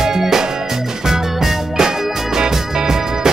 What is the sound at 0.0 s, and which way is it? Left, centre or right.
Music, centre.